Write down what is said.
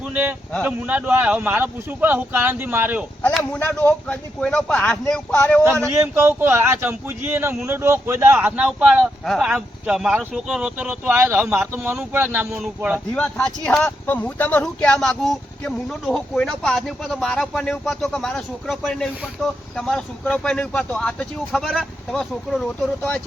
ને કે મુના ડોહા, હવે મારે પૂછવું પડે હું કારણથી માર્યો. અલ્યા, મુના ડોહો કદી કોઈના ઉપર હાથ નહીં ઉપાડ્યો હોય. તો હું એમ કહું કે આ ચંપુજી અને મુનો ડોહો કોઈ દાડો હાથ ના ઉપાડે. પણ આ મારો છોકરો રોતો રોતો આવ્યો તો હવે મારે તો માનવું પડે કે ના માનવું પડે? બધી વાત સાચી હા, પણ હું તમને શું કહેવા માંગુ કે મુનો ડોહો કોઈના ઉપર હાથ નહીં ઉપાડતો, મારા ઉપર નહીં ઉપાડતો કે મારા છોકરા ઉપર નહીં ઉપાડતો, તમારા છોકરા ઉપર નહીં ઉપાડતો. આ તો ચેવું ખબર હે, તમારો છોકરો રોતો રોતો આવે.